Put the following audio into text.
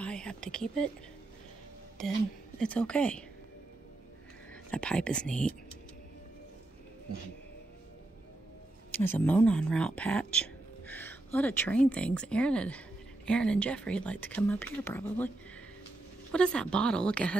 I have to keep it, then it's okay. That pipe is neat. There's a Monon route patch. A lot of train things. Aaron and Jeffrey would like to come up here probably. What is that bottle? Look, it